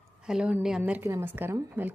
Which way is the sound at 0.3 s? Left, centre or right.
Centre.